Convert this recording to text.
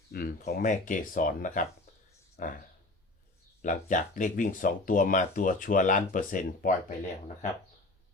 ของแม่เกสรนะครับ หลังจากเลขวิ่ง 2 ตัวมาตัวชัวร์ล้านเปอร์เซ็นต์ปล่อยไปแล้วนะครับ